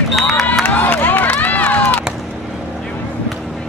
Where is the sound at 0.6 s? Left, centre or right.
Left.